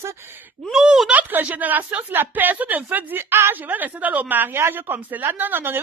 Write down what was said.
Nous, notre génération, si la personne ne veut dire, ah, je vais rester dans le mariage comme cela. Non, non, non, ne.